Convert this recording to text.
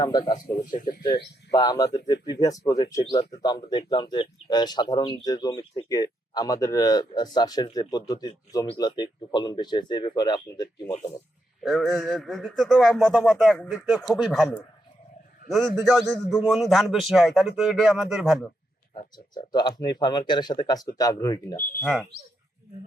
আমরা কাজ করবো সেক্ষেত্রে বা আমাদের যে প্রিভিয়াস প্রজেক্ট সেগুলোতে তো আমরা দেখলাম যে সাধারণ যে জমি থেকে আমাদের চাষের যে পদ্ধতি জমিগুলোতে একটু ফলন বেশি হয়েছে, এই ব্যাপারে আপনাদের কি মতামত? এদিক থেকে তো মতামত একদিক থেকে খুবই ভালো। যদি বিঘা যদি 2 মণ ধান বেশি হয় তাহলে তো এটা আমাদের ভালো। আচ্ছা আচ্ছা, তো আপনি ফার্মার কেয়ারের সাথে কাজ করতে আগ্রহী কিনা? হ্যাঁ।